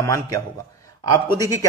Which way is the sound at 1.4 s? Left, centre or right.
Centre.